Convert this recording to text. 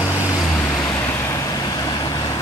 (no speech)